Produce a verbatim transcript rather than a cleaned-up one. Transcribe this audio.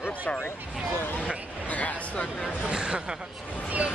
Oops, sorry. I got stuck there.